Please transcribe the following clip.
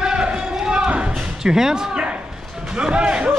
Two hands.